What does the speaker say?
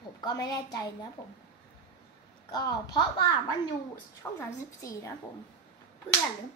ผมก็ไม่แน่ใจนะผม ก็เพราะว่ามันอยู่ช่อง 34 นะผม เพื่อน